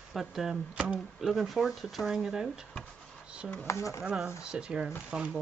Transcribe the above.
But I'm looking forward to trying it out. So I'm not gonna sit here and fumble.